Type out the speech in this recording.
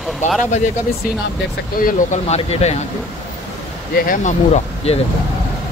और 12 बजे का भी सीन आप देख सकते हो। ये लोकल मार्केट है यहाँ की, ये है मामूरा, ये देखो।